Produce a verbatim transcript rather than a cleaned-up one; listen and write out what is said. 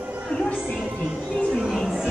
For your safety, please remain seated.